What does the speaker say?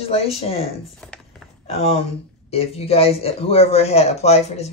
Congratulations. If you guys, whoever had applied for this